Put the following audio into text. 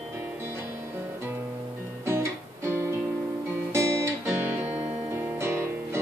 (no speech)